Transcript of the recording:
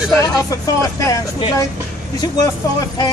Start off at £5, would they? Is it worth £5?